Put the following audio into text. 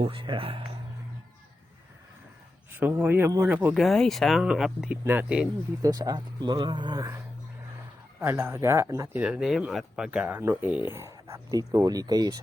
Siya. So, yan muna po guys ang update natin dito sa ating mga alaga na tinanim at pagka ano eh, update ko ulit kayo sa